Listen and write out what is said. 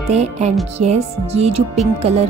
हैं। And yes, ये जो पिंक कलर।